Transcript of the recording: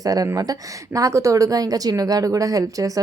అనమాట. నాకు తోడుగా ఇంకా చిన్నుగాడు కూడా హెల్ప్ చేస్తాడు.